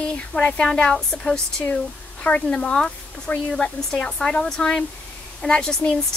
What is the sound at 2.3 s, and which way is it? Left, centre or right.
A woman's voice, left.